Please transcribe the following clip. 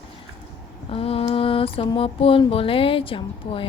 Semua pun boleh campur.